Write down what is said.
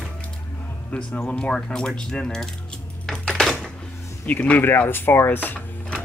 Loosen a little more, I kind of wedged it in there. You can move it out as far as